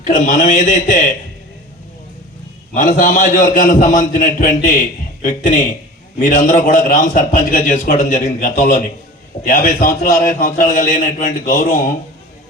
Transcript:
ఇక్కడ మనం ఏదైతే మన సామాజిక వర్గానికి సంబంధించినటువంటి వ్యక్తిని మీరందరూ కూడా గ్రామ సర్పంచ్గా చేసుకోవడం జరిగింది. గతంలోని 50 సంవత్సరాలు 60 సంవత్సరాలుగా లేనటువంటి గౌరవం.